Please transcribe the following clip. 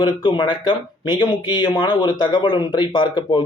அனைவருக்கும் வணக்கம். மிக முக்கியமான ஒரு தகவல் ஒன்றை பார்க்க.